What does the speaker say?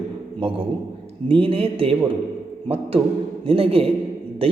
ಮಗು, ನೀನೇ ದೇವರು ಮತ್ತು ನಿನಗೆ.